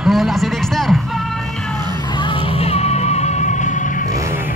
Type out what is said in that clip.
Wala si Dexter.